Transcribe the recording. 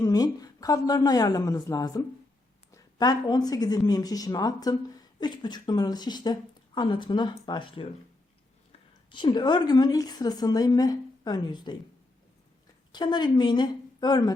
İlmeğin katlarını ayarlamanız lazım. Ben 18 ilmeğimi şişime attım. 3,5 numaralı şişle anlatımına başlıyorum. Şimdi örgümün ilk sırasındayım ve ön yüzdeyim. Kenar ilmeğini örmeden